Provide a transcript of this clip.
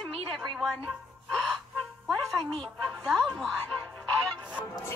Meet everyone. What if I meet the one?